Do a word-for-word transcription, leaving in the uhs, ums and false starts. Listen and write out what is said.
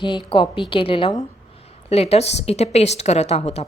हे कॉपी केलेलं लेटर्स इथे पेस्ट करत आहोत आपण.